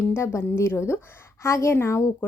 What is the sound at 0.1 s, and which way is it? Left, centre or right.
Speech, left.